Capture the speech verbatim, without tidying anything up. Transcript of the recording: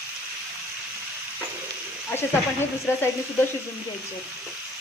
असेच आपण हे दुसऱ्या साईडने सुद्धा शिजून घ्यायचे.